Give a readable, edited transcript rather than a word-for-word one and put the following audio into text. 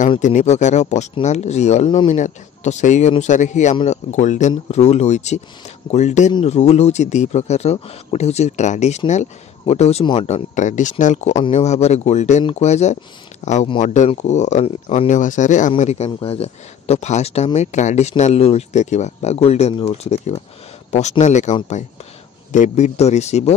Account ତିନି ପ୍ରକାର: personal, real, nominal. ତ ସେଇ ଅନୁସାରେ ହିଁ ଆମର ଗୋଲ୍ଡେନ୍ ରୁଲ୍ ହୋଇଛି। ଗୋଲ୍ଡେନ୍ ରୁଲ୍ ହେଉଛି ଦୁଇ ପ୍ରକାରର, ଗୋଟେ ହେଉଛି ଟ୍ରାଡ଼ିସନାଲ୍, ଗୋଟେ ହେଉଛି ମଡ଼ର୍ଣ୍ଣ। ଟ୍ରାଡ଼ିସନାଲ୍କୁ ଅନ୍ୟ ଭାବରେ ଗୋଲ୍ଡେନ୍ କୁହାଯାଏ ଆଉ ମଡ଼ର୍ଣ୍ଣକୁ ଅନ୍ୟ ଭାଷାରେ ଆମେରିକାନ୍ କୁହାଯାଏ। ତ ଫାଷ୍ଟ ଆମେ ଟ୍ରାଡ଼ିସନାଲ୍ ରୁଲ୍ସ ଦେଖିବା ବା ଗୋଲ୍ଡେନ୍ ରୁଲ୍ସ ଦେଖିବା। ପର୍ସନାଲ୍ ଆକାଉଣ୍ଟ ପାଇଁ ଡେବିଟ୍ ଦ ରିସିଭର।